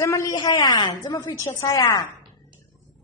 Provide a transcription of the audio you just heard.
这么厉害呀？这么会切菜呀？